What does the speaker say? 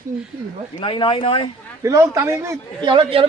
อีกหน่อยอีกหน่อยอีกหน่อย พี่ลงตามอีกนี่เกี่ยวแล้วเกี่ยวแล้ว